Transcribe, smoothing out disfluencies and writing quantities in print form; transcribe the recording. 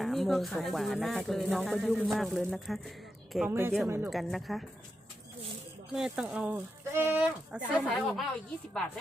3 โมงกว่าๆนะคะตรงนี้น้องก็ยุ่งมากเลยนะคะแขกก็เยอะเหมือนกันนะคะ แม่ต้องเอา ตัวเอง เอาส้ม สายออกมาเอาอีก20 บาท.